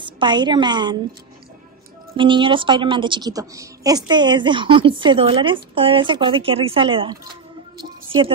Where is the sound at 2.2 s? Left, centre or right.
Centre.